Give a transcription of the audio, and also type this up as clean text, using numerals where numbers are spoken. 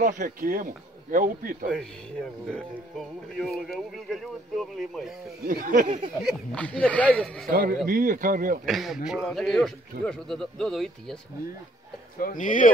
Naše kemu. Evo upitaj. Ubio ga ljudi, domili moj. I na kraju ga Kaže, nije, kaže. Nego još dodao i ti, jesu? Nije.